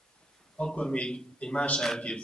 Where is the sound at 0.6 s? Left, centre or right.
Left.